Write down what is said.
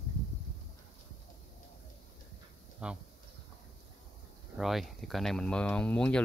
Không. Rồi thì cái này mình muốn giao.